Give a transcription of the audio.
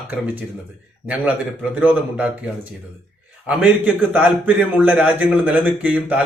ആക്രമിച്ചിരുന്നത്. ഞങ്ങൾ അതിന് പ്രതിരോധമുണ്ടാക്കുകയാണ് ചെയ്തത്. അമേരിക്കക്ക് താല്പര്യമുള്ള രാജ്യങ്ങൾ നിലനിൽക്കുകയും